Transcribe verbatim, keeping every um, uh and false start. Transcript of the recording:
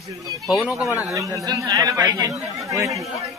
पाहू नको म्हणा.